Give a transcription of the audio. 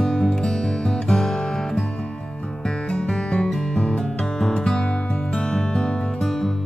(no speech)